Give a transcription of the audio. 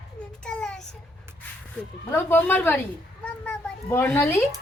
বলো বম্মার বাড়ি। বর্ণালী।